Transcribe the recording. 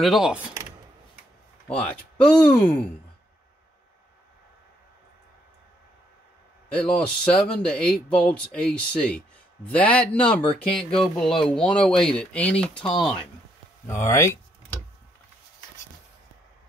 It off. Watch. Boom! It lost 7 to 8 volts AC. That number can't go below 108 at any time. All right.